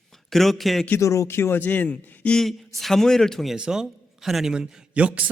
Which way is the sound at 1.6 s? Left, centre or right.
Left.